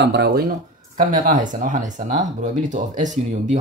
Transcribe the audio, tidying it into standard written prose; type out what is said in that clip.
Baraaweyno kan meeqaan haysanaa? Waxaan haysanaa probability of S union B.